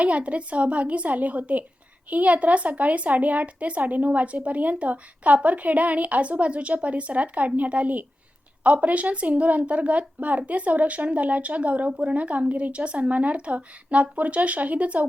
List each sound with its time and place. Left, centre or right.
0.0 s a woman's voice: right